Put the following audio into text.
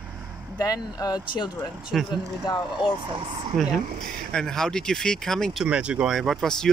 Then children without orphans. Yeah. And how did you feel coming to Medjugorje? What was